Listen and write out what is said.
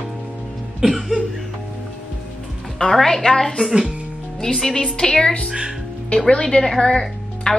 All right, guys. You see these tears? It really didn't hurt. I